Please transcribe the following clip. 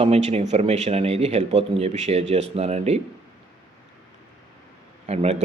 సంబంధించిన ఇన్ఫర్మేషన్ అనేది హెల్ప్ అవుతుందని చెప్పి షేర్ చేస్తున్నానండి. అండ్ మన